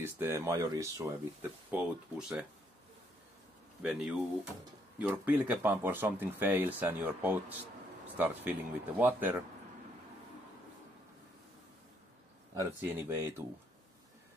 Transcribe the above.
Is the major issue with the boat use. When your bilge pump or something fails and your boat starts filling with the water. I don't see any way to